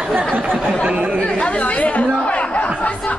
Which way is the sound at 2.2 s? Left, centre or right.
Left.